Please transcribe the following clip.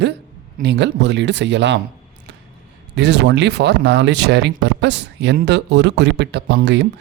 நீங்கள் முதலீடு செய்யலாம். This is only for knowledge sharing purpose. எந்த ஒரு குறிப்பிட்ட பங்கையும்.